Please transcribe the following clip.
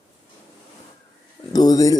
ദൂതിൽ.